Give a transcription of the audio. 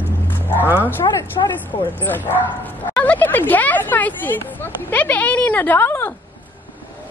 Huh? Try this cord. Oh, look at the gas prices. They been ain't even $1.